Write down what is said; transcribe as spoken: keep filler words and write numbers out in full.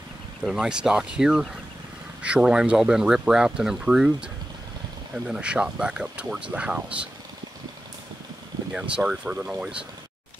Got a nice dock here. Shoreline's all been rip-wrapped and improved. And then a shot back up towards the house. Again, sorry for the noise.